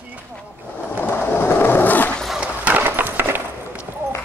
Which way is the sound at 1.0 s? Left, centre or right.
Left.